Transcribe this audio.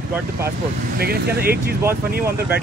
Got the passport. लेकिन इसके अंदर एक चीज़ बहुत फनी है, वो अंदर बैठे।